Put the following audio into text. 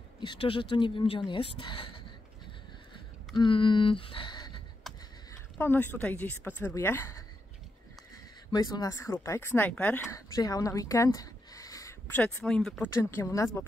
I szczerze to nie wiem, gdzie on jest. Ponoć tutaj gdzieś spaceruje, bo jest u nas chrupek, snajper. Przyjechał na weekend przed swoim wypoczynkiem u nas, bo